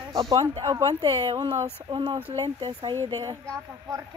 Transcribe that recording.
O ponte unos lentes ahí de... Gafas, ¿por qué?